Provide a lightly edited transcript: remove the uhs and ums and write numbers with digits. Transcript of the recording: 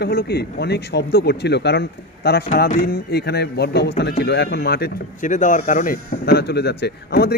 হলো কি, অনেক শব্দ করছিল, কারণ তারা সারাদিন এখানে বদ্ধ অবস্থানে ছিল, এখন মাঠে ছেড়ে দেওয়ার কারণে তারা চলে যাচ্ছে। আমাদের।